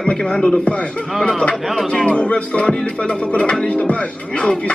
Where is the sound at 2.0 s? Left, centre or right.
Left.